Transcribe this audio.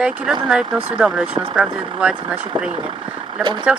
Деякі люди навіть не усвідомлюють, що насправді відбувається в нашій країні. Для багатьох.